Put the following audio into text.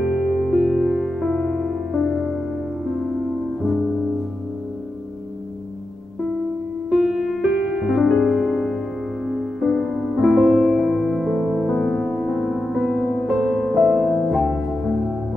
(no speech)